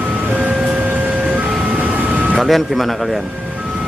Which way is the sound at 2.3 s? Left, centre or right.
Centre.